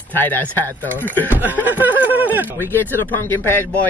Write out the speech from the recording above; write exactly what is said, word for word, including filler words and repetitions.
Tight ass hat though. We get to the pumpkin patch, boy.